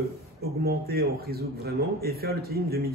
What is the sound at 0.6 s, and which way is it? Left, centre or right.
Speech, right.